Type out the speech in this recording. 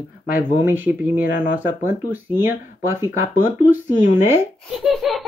Mas vamos encher primeiro a nossa pantucinha pra ficar pantucinho, né?